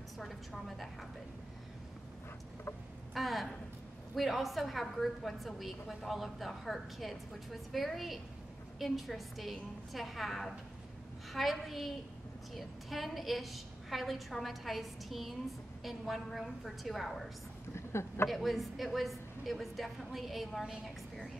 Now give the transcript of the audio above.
Sort of trauma that happened. We'd also have group once a week with all of the HART kids, which was very interesting to have highly 10-ish highly traumatized teens in one room for 2 hours. It was definitely a learning experience.